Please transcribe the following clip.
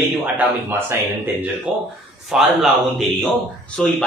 Relative atomic மாஸ்னா என்னன்னு தெரிஞ்சிருக்கும், ஃபார்முலாவும் தெரியும். ஸோ இப்போ